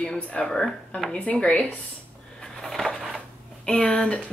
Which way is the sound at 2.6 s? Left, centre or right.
Centre.